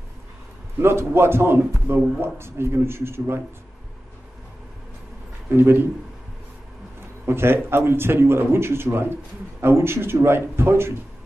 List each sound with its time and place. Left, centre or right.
0.7 s a man's voice: right
5.5 s a man's voice: right
7.2 s a man's voice: right